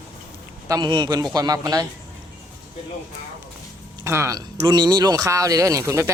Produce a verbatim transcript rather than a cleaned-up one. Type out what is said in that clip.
ตำหุงเพิ่นบ่ค่อยมักปานใด เป็นโรงเท้า อ่ารุ่นนี้มีโรงข้าวเลยเด้อนี่เพิ่นไปแป